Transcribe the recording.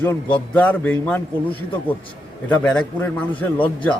গদ্দার বেইমান কলুষিত করছে, এটা ব্যারাকপুরের মানুষের লজ্জা।